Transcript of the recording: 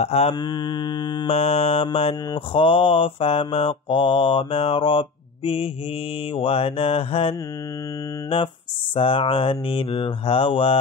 وأما من خاف مقام ربه ونهى النفس عن الهوى.